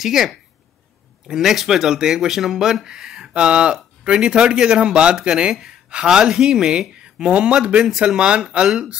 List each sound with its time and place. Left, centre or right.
0.0 s speech: centre